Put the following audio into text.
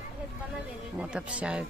Вот общаются.